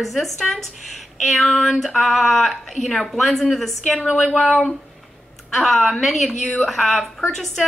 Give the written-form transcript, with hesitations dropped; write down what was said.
Resistant and, you know, blends into the skin really well. Many of you have purchased it.